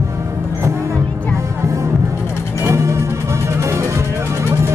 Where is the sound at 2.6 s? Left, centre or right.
Right.